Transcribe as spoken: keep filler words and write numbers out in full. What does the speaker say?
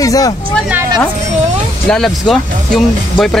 Isa. Lalabs ko. Lalabs ko? Yung boyfriend.